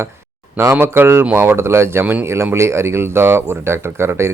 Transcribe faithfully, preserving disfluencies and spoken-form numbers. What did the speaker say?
நாமக்கல் மாவட்டத்தில் ஜமீன் இளம்பிள்ளை அருகில் தான் ஒரு டிராக்டர் கரெக்டாக.